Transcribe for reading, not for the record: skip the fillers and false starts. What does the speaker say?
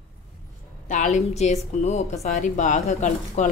తాలింపు చేసుకుని ఒకసారి బాగా కలుపుకోవాలి.